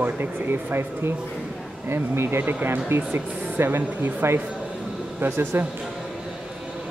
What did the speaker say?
Cortex A53 and MediaTek MT6735 processor.